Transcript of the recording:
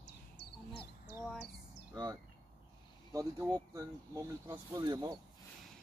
On that twice. Right. Daddy go up, then Mummy pass William up.